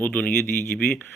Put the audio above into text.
Odunu yediği gibi.